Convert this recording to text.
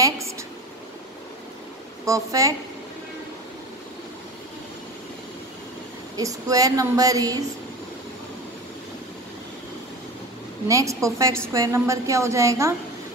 Next perfect square number is, next perfect square number क्या हो जाएगा?